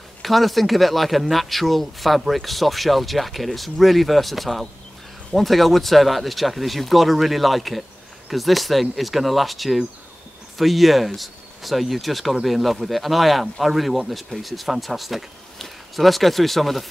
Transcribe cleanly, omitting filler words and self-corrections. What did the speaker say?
Kind of think of it like a natural fabric softshell jacket. It's really versatile. One thing I would say about this jacket is you've got to really like it, because this thing is going to last you for years. So you've just got to be in love with it. And I am. I really want this piece. It's fantastic. So let's go through some of the